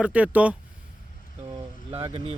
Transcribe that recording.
વર્તે તો? તો લાગની.